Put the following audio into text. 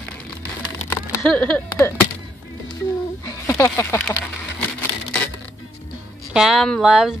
Cam loves